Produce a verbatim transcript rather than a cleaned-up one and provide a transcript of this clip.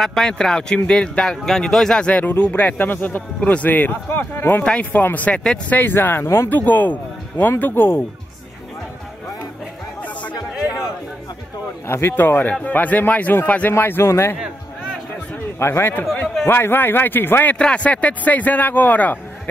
Para entrar, o time dele tá ganhando de dois a zero, Uruburetama contra o Cruzeiro. O homem tá em forma, setenta e seis anos, o homem do gol, o homem do gol. A vitória. Fazer mais um, fazer mais um, né? Vai, vai entrar. Vai, vai, vai, time. Vai entrar, setenta e seis anos agora, ó.